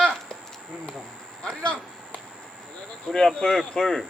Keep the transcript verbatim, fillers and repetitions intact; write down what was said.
아리랑. 불이야, 불, 불.